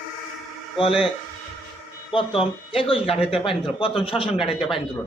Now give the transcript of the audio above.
বলে প্রথম 21 ঘাটেতে পানি তুলো, প্রথম শ্মশান ঘাটেতে পানি তুলো।